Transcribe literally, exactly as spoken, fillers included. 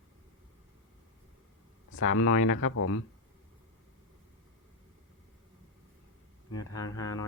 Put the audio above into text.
สามนอยนะครับผม แนวทางฮานอย